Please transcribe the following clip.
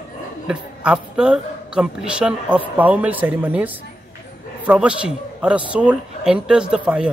That after completion of Pao Mel ceremonies, Fravashi or a soul enters the fire.